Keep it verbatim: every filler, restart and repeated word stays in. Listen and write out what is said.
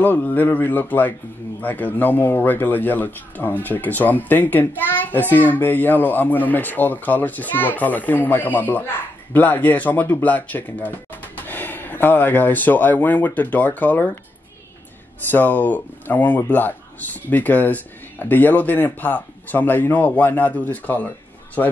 Literally look like like a normal regular yellow um, chicken. So I'm thinking the C M B yellow, I'm gonna mix all the colors to see what color. I think we might come out black. Black, yeah. So I'm gonna do black chicken, guys. All right, guys. So I went with the dark color. So I went with black because the yellow didn't pop. So I'm like, you know what? Why not do this color? So